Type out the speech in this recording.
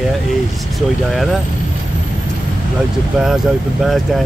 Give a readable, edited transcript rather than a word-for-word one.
Here is Soi Diana. Loads of bars, open bars down.